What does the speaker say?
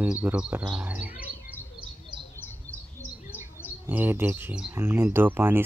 Grow कर रहा है। ये देखिए, हमने दो पानी।